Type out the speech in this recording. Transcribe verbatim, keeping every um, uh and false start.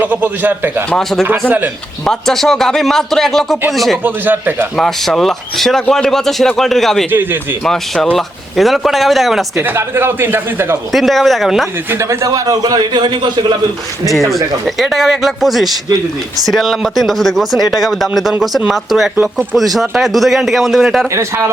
লক্ষ পঁচিশ হাজার টাকা। মাশাআল্লাহ, দেখতে পাচ্ছেন বাচ্চা সহ গাভী মাত্র এক লক্ষ পঁচিশে। পঁচিশ হাজার টাকা। মাশাআল্লাহ, সেরা কোয়ালিটির বাচ্চা, সেরা কোয়ালিটির গাভী। জি জি জি। মাশাআল্লাহ, এই ধরনের কয়টা গাভী দেখাবেন আজকে? এটা গাভী দেখাবো, তিনটা পিস দেখাবো। তিনটা গাভী দেখাবেন না? জি, জি, তিনটা পিস দেখাবো, আর ওগুলো রেডি হয়নি গো, সেগুলো আমি জি নেক্সট টাইমে দেখাবো। এটা গাভী এক লাখ পঁচিশ। জি জি জি। সিরিয়াল নাম্বার তিন, দর্শক দেখতে পাচ্ছেন, এটা গাভীর দাম নির্ধারণ করছেন মাত্র এক লক্ষ পঁচিশ হাজার টাকা। দুধের গ্যারান্টি কেমন দেবেন এটার? এটা সারা।